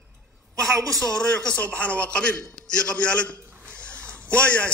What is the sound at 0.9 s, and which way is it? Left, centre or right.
A man's voice, centre.